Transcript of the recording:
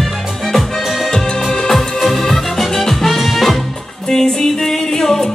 Desiderio.